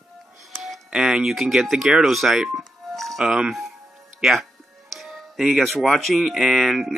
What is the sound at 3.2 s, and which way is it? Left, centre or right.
Speech, centre.